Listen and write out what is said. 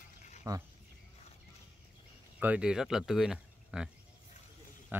Cây thì rất là tươi này.